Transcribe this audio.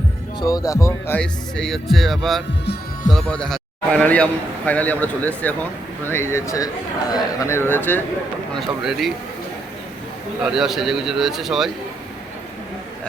So দেখো guys, এই হচ্ছে ব্যাপার। চলো পরে দেখা। ফাইনালি আমরা চলে এসেছি এখন। ওখানে এই যাচ্ছে, এখানে রয়েছে, ওখানে সব রেডি, সেজে গুজে রয়েছে সবাই।